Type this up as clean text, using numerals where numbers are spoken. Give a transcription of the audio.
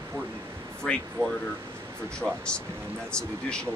Important freight corridor for trucks, and that's an additional